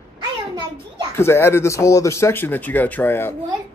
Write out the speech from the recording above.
I have an idea. Because I added this whole other section that you got to try out. What?